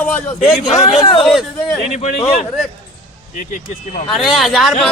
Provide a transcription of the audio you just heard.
एक देनी पड़ेगी। 1.21 के भाव. अरे हजार.